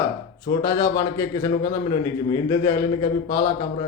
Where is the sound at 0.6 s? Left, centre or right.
Centre.